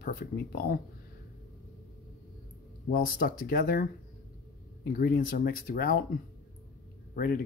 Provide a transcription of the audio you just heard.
Perfect meatball. Well stuck together. Ingredients are mixed throughout. Ready to